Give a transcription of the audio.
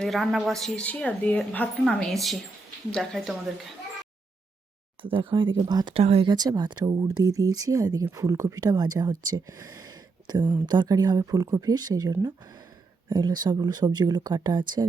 রান্না বসিয়েছি আর দিয়ে ভাতটা নামিয়েছি, দেখাই তোমাদেরকে। তো দেখো এদিকে ভাতটা হয়ে গেছে, ভাতটা উড় দিয়ে দিয়েছি। আর এদিকে ফুলকপিটা ভাজা হচ্ছে, তো তরকারি হবে ফুলকপির, সেই জন্য এগুলো সবগুলো সবজিগুলো কাটা আছে।